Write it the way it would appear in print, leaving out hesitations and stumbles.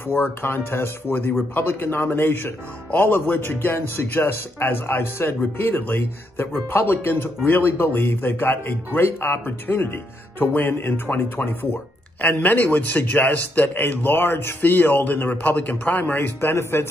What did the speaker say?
Contest for the Republican nomination, all of which again suggests, as I've said repeatedly, that Republicans really believe they've got a great opportunity to win in 2024. And many would suggest that a large field in the Republican primaries benefits